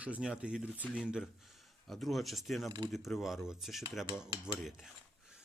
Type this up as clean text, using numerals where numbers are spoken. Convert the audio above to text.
Що зняти гідроциліндр, а друга частина буде приварюватися, ще треба обварити.